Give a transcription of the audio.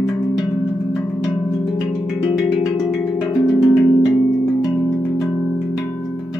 (no speech)